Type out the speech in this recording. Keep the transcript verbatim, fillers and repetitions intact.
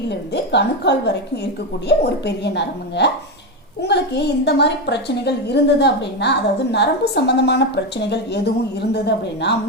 இருந்து கணுக்கால் வரைக்கும் இருக்கக்கூடிய ஒரு பெரிய நரம்புங்க. உங்களுக்கு இந்த மாதிரி பிரச்சனைகள் இருந்தது அப்படின்னா, அதாவது நரம்பு சம்பந்தமான பிரச்சனைகள் எதுவும் இருந்தது அப்படின்னா.